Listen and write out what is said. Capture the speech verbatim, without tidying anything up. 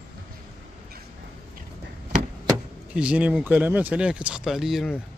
كيجيني مكالمات عليها كتقطع ليا.